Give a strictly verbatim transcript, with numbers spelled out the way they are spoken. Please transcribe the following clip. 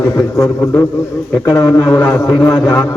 చెప్పేసి కోరుకుంటూ, ఎక్కడ ఉన్నా కూడా శ్రీనివాస.